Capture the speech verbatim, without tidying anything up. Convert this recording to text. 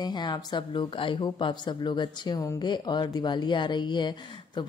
हैं आप सब लोग? I hope आप सब लोग अच्छे होंगे। और दिवाली आ रही है तो।